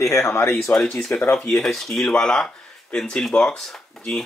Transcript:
है हमारे इस वाली चीज़ की तरफ, ये है स्टील वाला पेंसिल बॉक्स। जी।